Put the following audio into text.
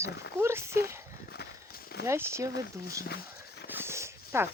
Вже в курсі, я ще видужую. Так.